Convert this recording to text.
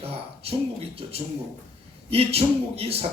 중국 있죠, 중국. 이 중국 이